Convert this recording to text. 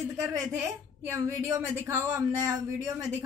जिद कर रहे थे कि हम वीडियो में दिखाओ, हमने वीडियो में दिखाओ।